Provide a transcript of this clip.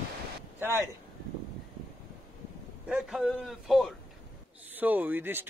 ಚೆನ್ನಾಗಿದೆ Bekal fort. So ಇದಿಷ್ಟು.